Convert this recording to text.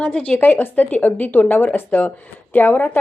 माझं जे काही असतं ते अगदी तोंडावर असतं. त्यावर आता.